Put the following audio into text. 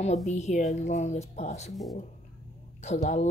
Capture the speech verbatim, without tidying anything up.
I'm gonna be here as long as possible, 'cause I love.